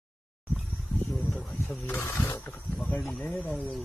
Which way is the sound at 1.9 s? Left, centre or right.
Left.